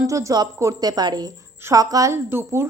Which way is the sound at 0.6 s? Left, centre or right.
Right.